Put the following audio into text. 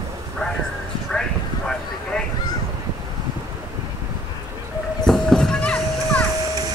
Riders ready, watch the gate.